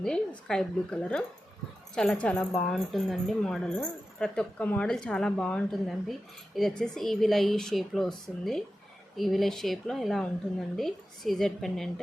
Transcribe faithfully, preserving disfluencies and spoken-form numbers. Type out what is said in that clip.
Sky blue colour చాలా చాలా బాగుంటుందండి మోడల్. ప్రతి ఒక్క మోడల్ చాలా బాగుంటుందండి. ఇది వచ్చేసి ఈవిల్ I షేప్లో వస్తుంది. ఈవిల్ I షేప్లో ఇలా ఉంటుందండి సీజెడ్ పెండెంట్.